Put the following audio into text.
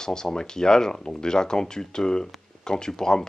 sans maquillage. Donc déjà, quand tu pourras me